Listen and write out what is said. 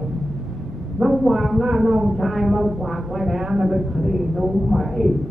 ระหว่างหน้าน้องชายมาฝากไว้แล้วนะไปคลี่ดูไหม